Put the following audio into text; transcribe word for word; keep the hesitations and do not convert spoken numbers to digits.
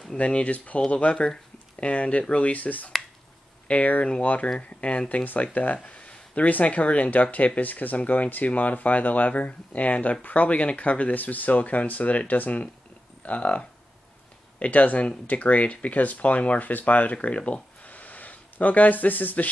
And then you just pull the lever and it releases air and water and things like that. The reason I covered it in duct tape is because I'm going to modify the lever, and I'm probably going to cover this with silicone so that it doesn't uh, it doesn't degrade, because polymorph is biodegradable. Well guys, this is the